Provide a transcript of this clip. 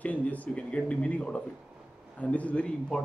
Changes, you can get the meaning out of it, and this is very important.